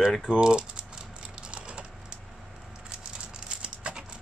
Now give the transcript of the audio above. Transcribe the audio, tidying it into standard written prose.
Very cool.